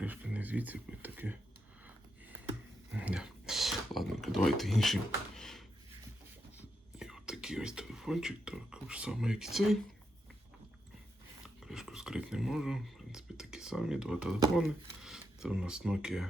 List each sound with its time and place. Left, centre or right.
0.0 s speech: centre
2.9 s speech: centre
5.4 s a sound: centre
7.0 s speech: centre
11.4 s speech: centre